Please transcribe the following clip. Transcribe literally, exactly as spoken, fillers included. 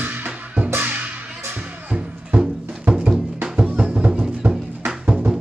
(no speech)